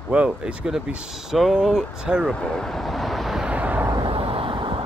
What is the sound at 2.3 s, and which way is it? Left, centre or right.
Vehicle, centre.